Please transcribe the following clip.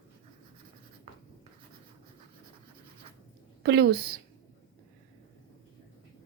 Плюс.